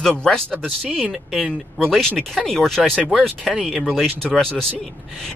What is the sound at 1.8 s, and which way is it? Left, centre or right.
Speech, centre.